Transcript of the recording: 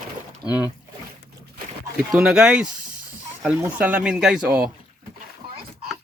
Ito na, guys. Almusal namin, guys, oh.